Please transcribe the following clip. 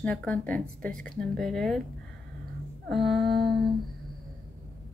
Վերջնական տենց տեսքն եմ բերել։